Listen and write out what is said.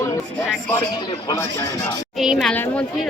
এই মেলার মধ্যে।